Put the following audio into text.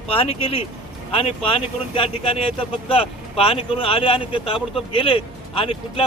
पाहणी केली आणि पाहणी करून त्या ठिकाणी तर फक्त पाहणी करून आले आणि ते ताबडतोब गेले आणि कुठल्या.